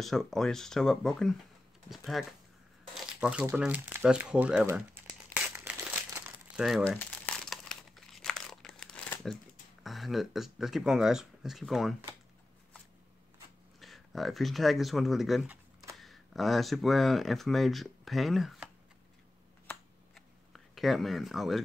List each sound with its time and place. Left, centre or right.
0.0 s speech: centre
2.9 s crumpling: centre
9.8 s speech: centre
13.7 s speech: centre
19.7 s a sound: centre